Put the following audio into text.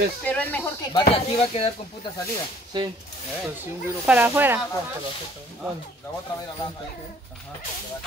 Pero es mejor que aquí va a quedar con puta salida. Sí. Para afuera. La otra va a ir abajo. Ajá.